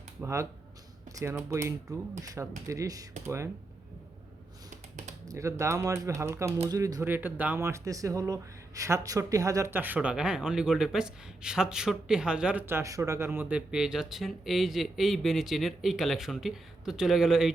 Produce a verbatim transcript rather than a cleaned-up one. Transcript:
ভাগ ছিয়ানব্বই ইন্টু সাতত্রিশ পয়েন্ট, এটার দাম আসবে হালকা মজুরি ধরে এটার দাম আসতেছে হলো সাতষট্টি হাজার চারশো টাকা। হ্যাঁ, অনলি গোল্ডের প্রাইস সাতষট্টি হাজার চারশো টাকার মধ্যে পেয়ে যাচ্ছেন এই যে এই বেনি চেনের এই কালেকশনটি। তো চলে গেল এই।